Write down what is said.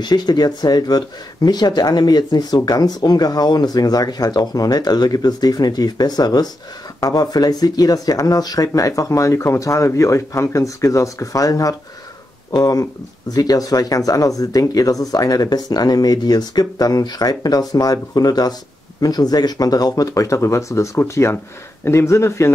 Geschichte, die erzählt wird. Mich hat der Anime jetzt nicht so ganz umgehauen, deswegen sage ich halt auch noch nett, also da gibt es definitiv Besseres. Aber vielleicht seht ihr das ja anders, schreibt mir einfach mal in die Kommentare, wie euch Pumpkin Scissors gefallen hat. Seht ihr das vielleicht ganz anders? Denkt ihr, das ist einer der besten Anime, die es gibt? Dann schreibt mir das mal, begründet das. Bin schon sehr gespannt darauf, mit euch darüber zu diskutieren. In dem Sinne, vielen